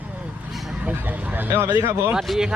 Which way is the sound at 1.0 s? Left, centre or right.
Right.